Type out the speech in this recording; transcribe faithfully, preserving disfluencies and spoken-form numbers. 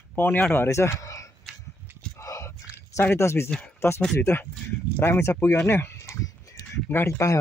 पौने आठ भएर रहेछ। साढे दस भित्र दस बजीभित्र रामेछाप पुग्यो भने गाडी पायो।